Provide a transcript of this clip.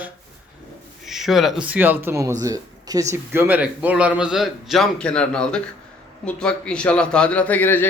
Şöyle ısı yalıtımımızı kesip gömerek borularımızı cam kenarına aldık. Mutfak inşallah tadilata girecek.